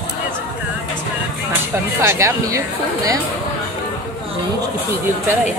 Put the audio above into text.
Mas pra não pagar mico, né? Gente, que perigo. Pera aí.